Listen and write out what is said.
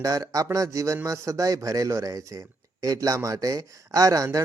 આપણા જીવનમાં સદાય ભરેલો રહે છે. એટલા માટે આ રાંધણ.